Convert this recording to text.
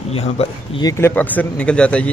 यहाँ पर ये क्लिप अक्सर निकल जाता है।